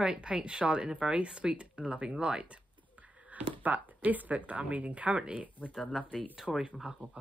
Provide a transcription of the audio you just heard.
Paints Charlotte in a very sweet and loving light. But this book that I'm reading currently with the lovely Tori from Hufflepuff.